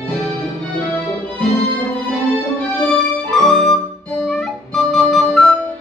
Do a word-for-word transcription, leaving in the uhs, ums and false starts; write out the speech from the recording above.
(no speech)